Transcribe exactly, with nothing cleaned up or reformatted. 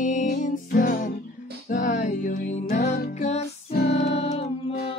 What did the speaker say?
Minsan tayo'y nagkasama.